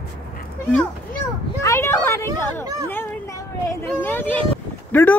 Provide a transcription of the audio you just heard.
No, no, no. I don't want to go. Never, never in a million. Dudu.